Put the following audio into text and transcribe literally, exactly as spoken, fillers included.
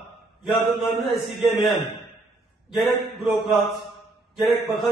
yardımlarını esirgemeyen gerek bürokrat, gerek bakan.